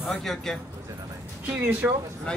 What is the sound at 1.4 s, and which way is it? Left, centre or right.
Speech, right.